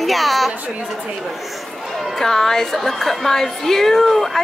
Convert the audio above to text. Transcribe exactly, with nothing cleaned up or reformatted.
Yeah. Show you the table. Guys, look at my view. I